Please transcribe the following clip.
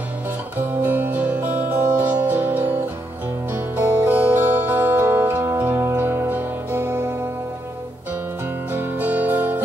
(no speech)